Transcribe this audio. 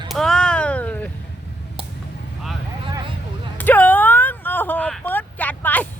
เออ จึงโอ้โหเปิดจัดไป